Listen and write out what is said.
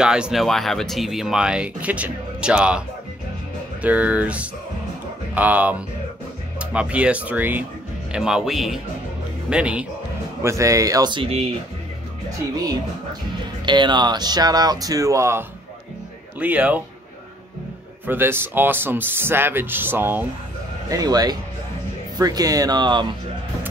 Guys know I have a TV in my kitchen. There's my PS3 and my Wii Mini with a LCD TV. And shout out to Leo for this awesome Savage song. Anyway, freaking.